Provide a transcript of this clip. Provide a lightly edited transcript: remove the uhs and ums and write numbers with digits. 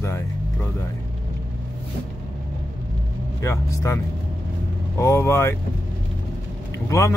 Prodaj. Ja, stani. Uglavnom.